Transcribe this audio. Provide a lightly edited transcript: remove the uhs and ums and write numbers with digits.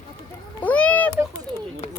Лебеді.